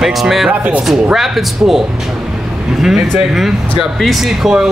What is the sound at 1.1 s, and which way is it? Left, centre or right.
A man's voice, centre.